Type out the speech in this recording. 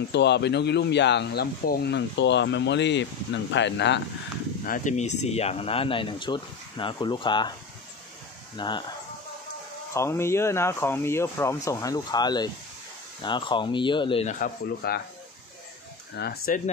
ตัวเป็นนกยูรุ่มยางลำโพง1ตัว memory 1แผ่นนะฮะ นะจะมี4อย่างนะใน1ชุดนะคุณลูกค้า นะฮะ ของมีเยอะนะของมีเยอะพร้อมส่งให้ลูกค้าเลย นะของมีเยอะเลยนะครับคุณลูกค้า นะเซต